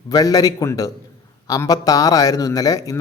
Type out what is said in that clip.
വെള്ളരിക്കുണ്ട് 56 ആയിരുന്നു ഇന്നലെ. ഇന്ന്.